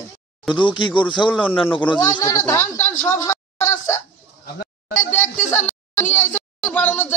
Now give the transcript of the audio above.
শুধু কি গরু ছাগল না অন্যান্য কোনো জিনিসপত্র? ধান টান সব আছে। দেখতেছেন, নিয়ে এসে বাড়ানোর।